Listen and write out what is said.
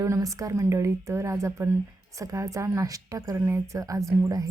नमस्कार मंडळी, तर आज आपण सकाळचा नाश्ता करण्याचं आज मूड आहे.